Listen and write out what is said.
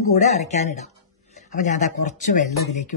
കൂടെ അരയ്ക്കാനിടാം. അപ്പം ഞാൻ കുറച്ച് വെള്ളം ഇതിലേക്ക്.